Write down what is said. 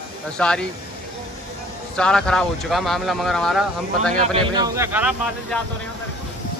सारा ख़राब हो चुका मामला, मगर हमारा हम पतंगे अपने अपने हो गया खराब, बादल जा तो रहे हैं।